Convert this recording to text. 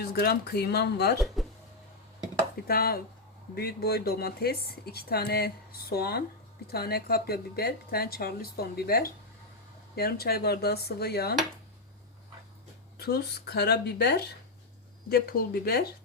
100 gram kıymam var. Bir tane büyük boy domates, 2 tane soğan, bir tane kapya biber, bir tane charleston biber, yarım çay bardağı sıvı yağ, tuz, karabiber, bir de pul biber.